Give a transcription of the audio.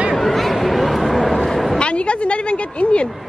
And you guys did not even get Indian.